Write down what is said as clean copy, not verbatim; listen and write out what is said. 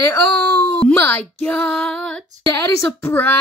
Oh my god. That is a.